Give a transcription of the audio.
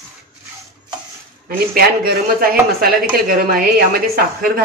आणि पॅन गरमच आहे, मसाला देखील गरम आहे. यामध्ये साखर.